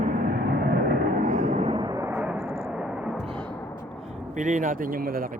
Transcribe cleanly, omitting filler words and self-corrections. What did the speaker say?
Piliin natin yung malalaki.